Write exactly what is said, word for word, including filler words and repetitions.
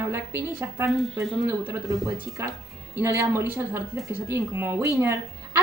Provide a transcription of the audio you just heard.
A Blackpink y ya están pensando en debutar otro grupo de chicas y no le dan bolilla a los artistas que ya tienen, como Winner.